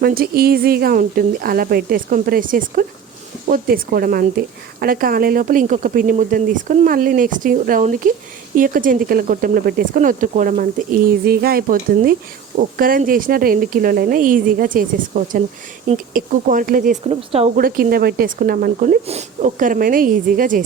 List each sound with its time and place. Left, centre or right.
0.0 s a woman's voice: right
17.6 s a woman's voice: right